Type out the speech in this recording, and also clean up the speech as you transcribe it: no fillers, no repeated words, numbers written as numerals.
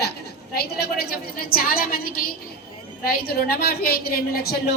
రైతులకు కూడా చెప్తున్నా, చాలా మందికి రైతు రుణమాఫీ అయింది 2 లక్షల్లో.